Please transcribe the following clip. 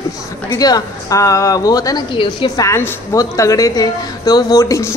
क्योंकि वो होता है ना कि उसके फैंस बहुत तगड़े थे, तो वो वोटिंग।